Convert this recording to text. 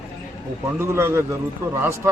ఒక పండుగలాగా జరుగుతూ రాష్ట్ర.